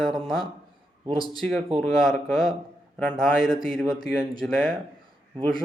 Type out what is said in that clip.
ചേർന്ന വൃശ്ചികക്കൂറുകാർക്ക് 2025 വിഷു.